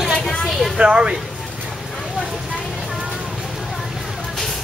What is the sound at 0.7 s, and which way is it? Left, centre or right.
Speech, right.